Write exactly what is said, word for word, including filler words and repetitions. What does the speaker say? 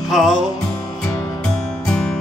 Paul.